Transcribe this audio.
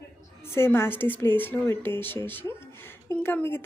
Same యాస్టీస్ ప్లేస్లో పెట్టేసేసి ఇంకా మిగతా.